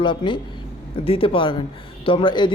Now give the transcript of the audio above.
আপনি দিতে পারবেন। তো আমরা এদিকে।